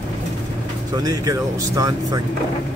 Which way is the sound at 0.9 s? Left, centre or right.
Centre.